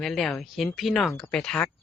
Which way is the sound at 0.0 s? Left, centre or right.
Centre.